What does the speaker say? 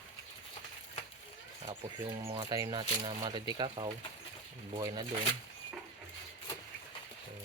Tapos yung mga tanim natin na Madre de Cacao, buhay na doon. So,